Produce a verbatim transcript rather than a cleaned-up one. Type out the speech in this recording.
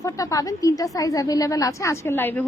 অফারটা পাবেন। তিনটা সাইজ অ্যাভেলেবেল আছে আজকের লাইভে।